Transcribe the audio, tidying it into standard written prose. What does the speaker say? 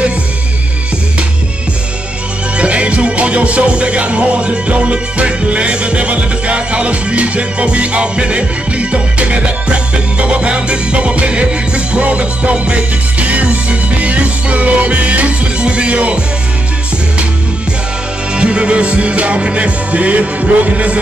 The angel on your shoulder got horns and don't look friendly. The devil in the sky call us legion, but we are many. Please don't give me that crap and go a pound and go a penny. 'Cause grown-ups don't make excuses. Be useful or be useless with your universe is all connected. Organism.